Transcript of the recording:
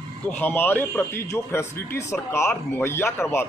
तो हमारे प्रति जो फैसिलिटी सरकार मुहैया करवाती।